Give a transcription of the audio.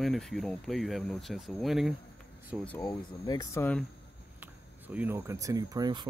If you don't play, you have no chance of winning. So it's always the next time. So, you know, continue praying for